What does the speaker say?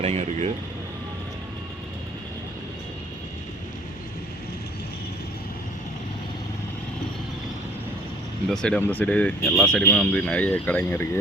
கடைங்க இருக்குது. இந்த சைடு அந்த சைடு எல்லா சைடுமே வந்து நிறைய கடைங்க இருக்குது.